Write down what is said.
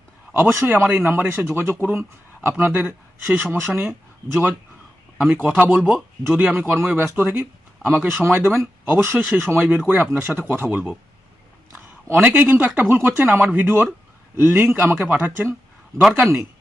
অবশ্যই আমার এই নাম্বারে এসে যোগাযোগ করুন। আপনাদের সেই সমস্যা নিয়ে আমি কথা বলবো। যদি আমি কর্মে ব্যস্ত থাকি, আমাকে সময় দেবেন, অবশ্যই সেই সময় বের করে আপনার সাথে কথা বলবো। অনেকেই কিন্তু একটা ভুল করছেন, আমার ভিডিওর লিঙ্ক আমাকে পাঠাচ্ছেন, দরকার নেই।